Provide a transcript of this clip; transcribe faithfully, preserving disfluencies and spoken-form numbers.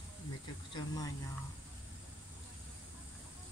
めちゃくちゃうまいな。